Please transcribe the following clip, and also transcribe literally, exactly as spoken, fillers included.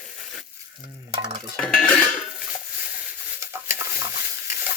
Hmm, malaki siya.